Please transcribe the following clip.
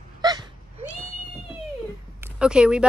Okay, we better.